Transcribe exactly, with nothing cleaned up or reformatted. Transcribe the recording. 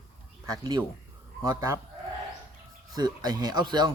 ผักลิ้วห่อตับ ซื้อไอ้ให้เอาเสือ